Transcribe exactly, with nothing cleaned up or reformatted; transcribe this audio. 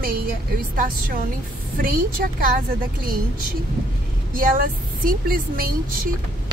Meia, eu estaciono em frente à casa da cliente e ela simplesmente